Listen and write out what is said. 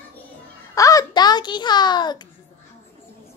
Oh, doggy hug.